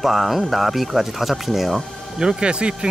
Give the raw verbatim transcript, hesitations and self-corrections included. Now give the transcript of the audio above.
빵, 나비까지 다 잡히네요. 이렇게 sweeping.